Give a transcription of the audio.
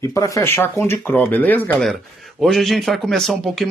E para fechar com dicró, beleza, galera? Hoje a gente vai começar um pouquinho